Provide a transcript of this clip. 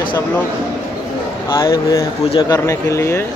सब लोग आए हुए हैं पूजा करने के लिए।